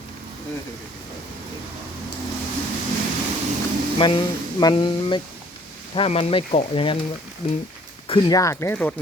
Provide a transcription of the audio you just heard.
มันไม่ ถ้ามันไม่เกาะอย่างนั้นมันขึ้นยากเนี่ยรถ